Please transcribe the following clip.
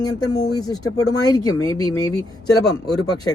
ഇങ്ങനത്തെ movies ഇഷ്ടപ്പെടുമായിരിക്കും. May be ചിലപ്പം ഒരു പക്ഷേ.